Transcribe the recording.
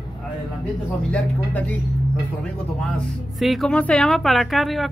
El ambiente familiar que cuenta aquí nuestro amigo Tomás. Sí, ¿cómo se llama para acá arriba?